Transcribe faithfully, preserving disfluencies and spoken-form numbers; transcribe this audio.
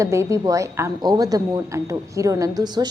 Baby boy, I'm over the moon అంటూ hero నందు social.